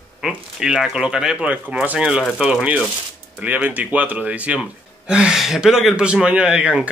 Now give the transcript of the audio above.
Y la colocaré pues como hacen en los Estados Unidos, el día 24 de diciembre. Espero que el próximo año hagan.